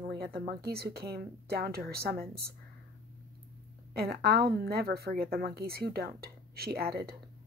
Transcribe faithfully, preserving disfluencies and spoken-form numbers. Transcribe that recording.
At the monkeys who came down to her summons. "And I'll never forget the monkeys who don't," she added.